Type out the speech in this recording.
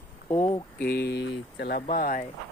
Okay, चला bye.